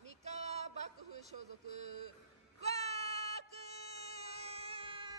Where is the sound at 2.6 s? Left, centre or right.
Right.